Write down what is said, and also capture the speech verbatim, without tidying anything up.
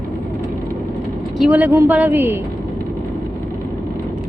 কি বলে ঘুম পাড়াবি?